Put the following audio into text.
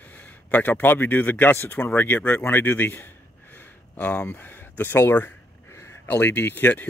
In fact, I'll probably do the gussets whenever I get ready, when I do the solar LED kit.